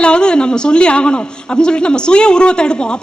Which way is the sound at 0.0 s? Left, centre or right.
Left.